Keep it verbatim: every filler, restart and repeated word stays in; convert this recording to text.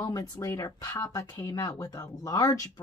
Moments later, Papa came out with a large